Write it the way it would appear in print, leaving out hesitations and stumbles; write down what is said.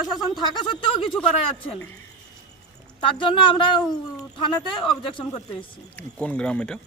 প্রশাসন থাকা সত্ত্বেও কিছু করা যাচ্ছে না, তার জন্য আমরা থানাতে অবজেকশন করতে এসেছি। কোন গ্রাম এটা?